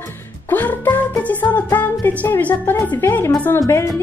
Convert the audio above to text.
Guardate, ci sono tanti cibi giapponesi veri, ma sono bellissimi.